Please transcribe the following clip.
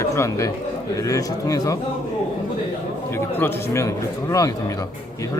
필요한데 LLC 통해서 이렇게 풀어주시면 이렇게 헐렁하게 됩니다. 이